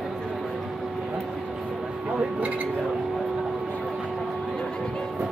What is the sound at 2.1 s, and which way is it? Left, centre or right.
Speech, right.